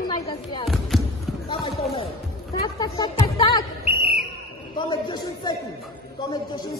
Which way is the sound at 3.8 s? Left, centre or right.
Right.